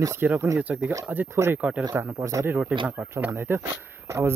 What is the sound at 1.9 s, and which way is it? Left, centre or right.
Speech, right.